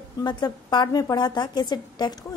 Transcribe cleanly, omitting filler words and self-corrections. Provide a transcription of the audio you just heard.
मतलब पार्ट में पढ़ा था कैसे टेक्स्ट को।